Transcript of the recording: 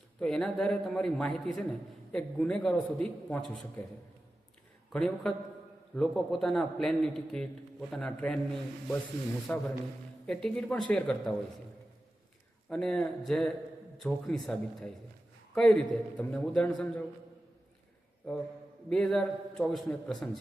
તો એના આધારે તમારી માહિતી છે ને એ ગુનેગારો સુધી પહોંચી શકે છે. ઘણી વખત લોકો પોતાના પ્લેનની ટિકિટ, પોતાના ટ્રેનની, બસની મુસાફરીની એ ટિકિટ પણ શેર કરતા હોય છે અને જે જોખમી સાબિત થાય છે. કઈ રીતે? તમને ઉદાહરણ સમજાવું. 2024નો એક પ્રસંગ છે.